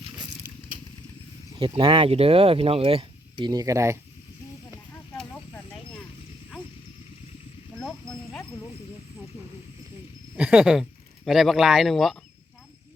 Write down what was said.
เฮ็ดนาอยู่เด้อพี่น้องเอ้ย ปีนี้ก็ได้ นี่เพิ่นน่ะ เอ้า เจ้าลกตอนใดเนี่ย เอ้า บ่ลกมื้อนี้แหละ กูลงไปอยู่หัวถูก บ่ได้บักหลายหนึ่งวะ